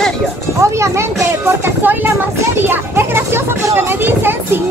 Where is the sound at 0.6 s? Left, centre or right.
Right.